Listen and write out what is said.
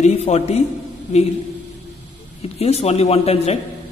340, it gives only one times, right?